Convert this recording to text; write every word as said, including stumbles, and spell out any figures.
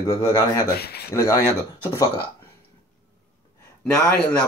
Look, look, I don't have to. Look, I don't have to. Shut the fuck up. Now, I now.